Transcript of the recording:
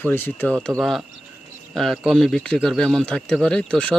পরিচিত অথবা কমে বিক্রি করবে এমন থাকতে পারে। তো।